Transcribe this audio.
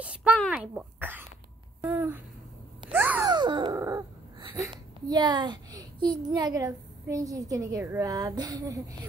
Spy book. Yeah, he's not gonna think he's gonna get robbed.